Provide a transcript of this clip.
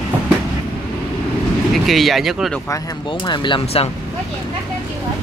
Cái kỳ dài nhất nó được khoảng 24 25 cm.